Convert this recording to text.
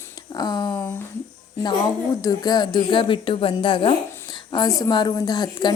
ನಾವು ದುರ್ಗ ಬಿಟ್ಟು ಬಂದಾಗ ಸುಮಾರು ಒಂದು 10 ಗಂಟೆ.